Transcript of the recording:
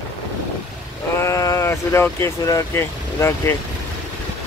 Ah, sudah okey, sudah okey, sudah okey.